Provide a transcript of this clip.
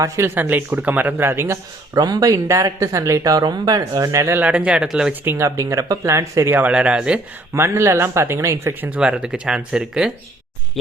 Partial sunlight கொடுக்க மறந்துடாதீங்க. ரொம்ப இன்டைரக்ட் சன்லைட்டாக ரொம்ப நிழல் அடைஞ்ச இடத்துல வச்சிட்டிங்க அப்படிங்கிறப்ப பிளான்ட் சரியாக வளராது. மண்ணுலலாம் பார்த்தீங்கன்னா இன்ஃபெக்ஷன்ஸ் வர்றதுக்கு சான்ஸ் இருக்குது.